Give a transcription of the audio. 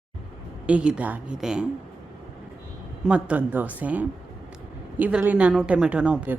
ಈಗಿದಾಗಿದೆ. ಮತ್ತೊಂದು ದೋಸೆ. ಇದರಲ್ಲಿ ನಾನು ಟೊಮೆಟೊನ ಉಪಯೋಗ.